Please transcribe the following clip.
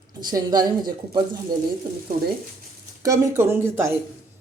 शेंगदाणे म्हणजे खूपच झालेले, तर मी थोडे कमी करून घेत आहे.